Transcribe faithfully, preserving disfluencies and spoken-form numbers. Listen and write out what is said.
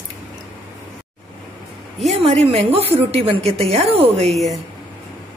ये हमारी mango Frooti बनके तैयार हो गई है।